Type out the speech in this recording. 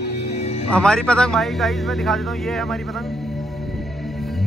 हमारी पतंग भाई गाइस मैं दिखा देता हूँ, ये है हमारी पतंग।